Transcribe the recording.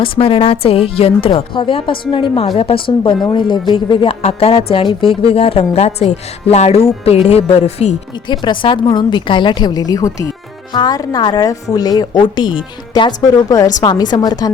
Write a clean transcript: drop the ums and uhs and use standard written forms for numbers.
स्मरणाचे यंत्र, खव्यापासून आणि माव्यापासून बनवलेले वेगवेगळ्या आकाराचे आणि वेगवेगळ्या रंगाचे लाडू, पेढे, बर्फी इथे प्रसाद म्हणून विकायला ठेवलेली होती. हार, नारळ, फुले, ओटी, त्याचबरोबर स्वामी समर्थांना.